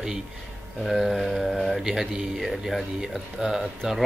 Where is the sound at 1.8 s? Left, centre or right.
Centre.